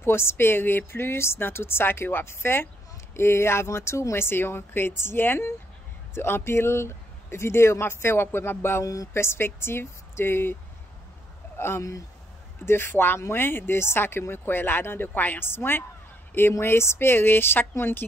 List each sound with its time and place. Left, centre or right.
0.0 s speech: left
8.8 s speech: left
9.1 s speech: left
11.5 s a sound: left
12.6 s speech: left